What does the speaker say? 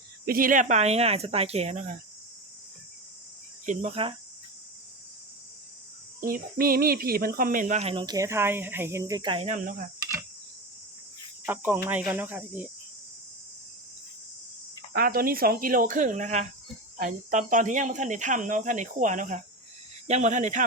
วิธีแล่ปลาง่ายๆ สไตล์แขเนาะค่ะ เห็นบ่คะ มีพี่เพิ่นคอมเมนต์ว่าให้น้องแขถ่ายให้เห็นไกลๆ นำเนาะค่ะ ปรับกล้องใหม่ก่อนเนาะค่ะพี่ๆ ปลาตัวนี้ 2 กิโลครึ่งนะคะ ตอนที่ยังบ่ทันได้ทำเนาะ ทันได้คั่วเนาะค่ะ ยังบ่ทันได้ทำ